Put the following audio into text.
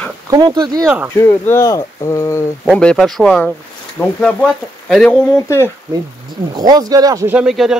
Comment te dire que là, bon ben pas le choix, hein. Donc la boîte, elle est remontée, mais une grosse galère, j'ai jamais galéré.